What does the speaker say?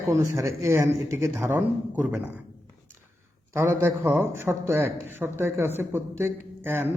অনুসারে এন এটিকে ধারণ করবে না। তাহলে দেখো শর্ত এক, শর্ত এক আছে প্রত্যেক এন।